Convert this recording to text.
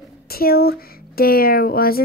Till there wasn't.